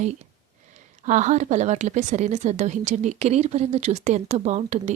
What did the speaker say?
ఆహారపు అలవాట్లపై సరైన శ్రద్ధ వహించండి. కెరీర్ పరంగా చూస్తే ఎంతో బాగుంటుంది.